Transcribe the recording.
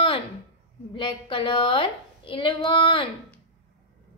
Black color 11.